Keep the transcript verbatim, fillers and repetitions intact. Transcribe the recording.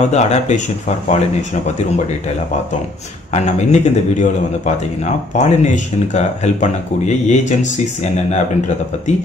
அதாவது adaptation for பாலினேஷனை பற்றி ரொம்ப டீட்டெயிலாக பார்த்தோம். அண்ட் நம்ம இன்றைக்கி இந்த வீடியோவில் வந்து பார்த்தீங்கன்னா பாலினேஷனுக்கு ஹெல்ப் பண்ணக்கூடிய ஏஜென்சிஸ் என்னென்ன அப்படின்றத பற்றி.